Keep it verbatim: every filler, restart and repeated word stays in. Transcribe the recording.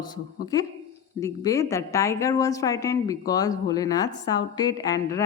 Okay, লিখবে, the tiger was frightened because Bholenath shouted and.